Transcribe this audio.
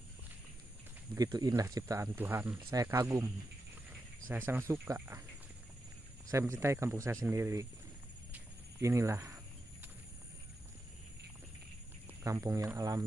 Begitu indah ciptaan Tuhan. Saya kagum. Saya sangat suka. Saya mencintai kampung saya sendiri. Inilah kampung yang alami.